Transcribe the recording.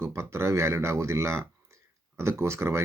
ಪತ್ರ ವ್ಯಾಲಿಡ್ ಆಗೋದಿಲ್ಲ. ಅದಕ್ಕೋಸ್ಕರವಾಗಿ.